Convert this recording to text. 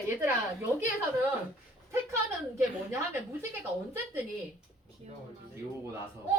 얘들아, 여기에서는 체크하는 게 뭐냐 하면 무지개가 언제 뜨니? 비 오고 나서.